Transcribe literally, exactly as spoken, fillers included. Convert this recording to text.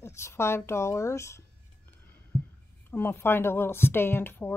It's five dollars. I'm gonna find a little stand for